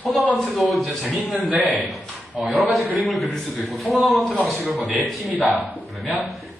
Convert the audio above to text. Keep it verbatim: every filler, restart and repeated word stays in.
토너먼트도 이제 재밌는데 어, 여러 가지 그림을 그릴 수도 있고, 토너먼트 방식을 뭐 네 팀이다 그러면.